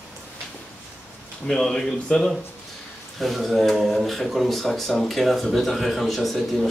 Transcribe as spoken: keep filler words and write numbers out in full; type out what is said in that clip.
אמיר, הרגל בסדר? חבר'ה, אני אחרי כל משחק שם קרח, ובטח אחרי חמישה סטים.